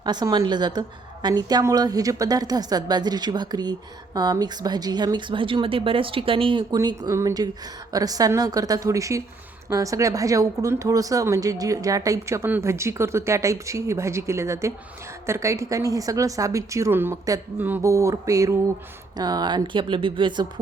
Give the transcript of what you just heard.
असं मानलं जातं. आणि त्यामुळं हे जे पदार्थ असतात, बाजरीची भाकरी, मिक्स भाजी, ह्या मिक्स भाजीमध्ये बऱ्याच ठिकाणी कुणी म्हणजे रस्सा न करता थोडीशी सगळ्या भाज्या उकडून थोडंसं म्हणजे ज्या टाईपची आपण भजी करतो त्या टाईपची ही भाजी केली जाते. तर काही ठिकाणी हे सगळं साबीत चिरून मग त्यात बोर, पेरू, आणखी आपलं बिबव्याचं फूल.